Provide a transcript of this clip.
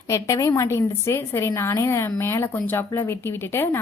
வெட்டவே மாட்டேன்டுச்சு. சரி நானே மேலே கொஞ்சாப்புல வெட்டி விட்டுட்டு.